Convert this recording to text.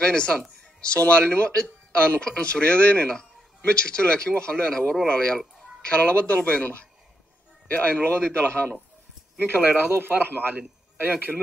Shaqaynaysaan Soomaalinimo cid aanu ku cunsuriyadeynayna ma jirto, laakiin waxaanu leenahay, war walaalayaal, kala laba dal baynu nahay ee aynu labadii dal ahaano. Ninka la yidhaahdo Faarax Macalin ayaan kelmad.